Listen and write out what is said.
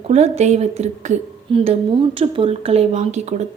குல தெய்வத்திற்கு இந்த 3 பொருட்களை வாங்கி கொடுத்து.